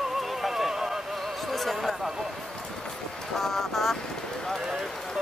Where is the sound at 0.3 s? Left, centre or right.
Centre.